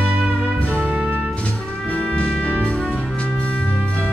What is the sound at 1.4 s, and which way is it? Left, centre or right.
Brass instrument, left.